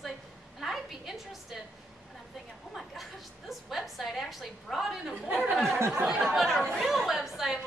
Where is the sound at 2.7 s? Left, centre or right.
Centre.